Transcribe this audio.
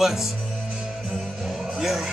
What? Yeah.